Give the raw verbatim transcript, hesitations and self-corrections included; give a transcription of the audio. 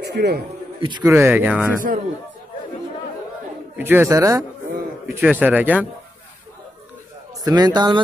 Uch kurak. Uch kurak ekan mana. Uch yashar a? Uch yashar ekan. Sementalmi?